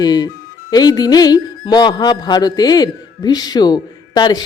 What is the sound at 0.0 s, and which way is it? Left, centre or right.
Speech, centre.